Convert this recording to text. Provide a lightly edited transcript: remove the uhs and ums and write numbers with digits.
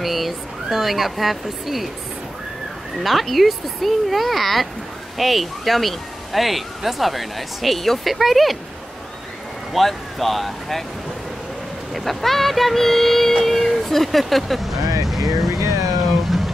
Filling up half the seats. Not used to seeing that. Hey, dummy. Hey, that's not very nice. Hey, you'll fit right in. What the heck? Bye-bye, dummies. All right, here we go.